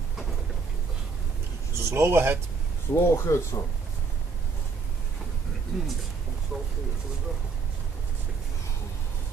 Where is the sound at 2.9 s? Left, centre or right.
Left.